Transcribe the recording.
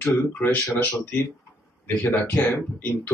Croatia national team, they had a camp in